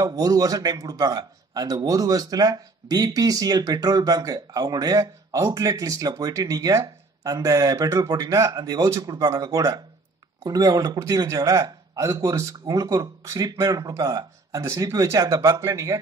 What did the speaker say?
ஒரு வருஷம் டைம் கொடுப்பாங்க. அந்த ஒரு வருஷத்துல BPCL petrol bunk அவங்களுடைய அவுட்லெட் லிஸ்ட்ல போயிட்டு நீங்க அந்த பெட்ரோல் போட்டீங்கன்னா அந்த வவுச்சர் கொடுப்பாங்க. அந்த கோடை கொண்டு போய் அவங்கள்ட்ட கொடுத்தீங்கன்னு வச்சுக்கோங்களேன், அதுக்கு உங்களுக்கு ஒரு ஸ்லிப் மாதிரி ஒன்று கொடுப்பாங்க. அந்த ஸ்லிப்பை வச்சு அந்த பங்க்ல நீங்க